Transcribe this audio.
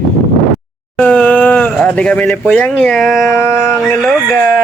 Adi kami ni Puyang Yang. Hello, guys.